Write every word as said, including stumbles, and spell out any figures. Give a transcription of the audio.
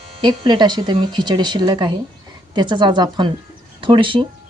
एक प्लेट अशी तर मी खिचडी शिल्लक आहे, त्याचंच आज आपण थोडीशी.